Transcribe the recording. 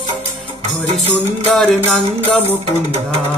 Hari Sundar Nanda Mukunda.